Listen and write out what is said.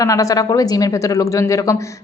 নাড়াচাড়া করবে, জিমের ভেতরে লোকজন যেরকম।